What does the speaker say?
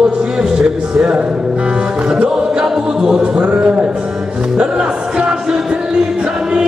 Случившемся долго будут врать, расскажет ли.